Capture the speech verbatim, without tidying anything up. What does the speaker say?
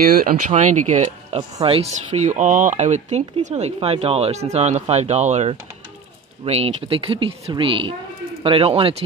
I'm trying to get a price for you all. I would think these are like five dollars since they're on the five dollar range, but they could be three. But I don't want to take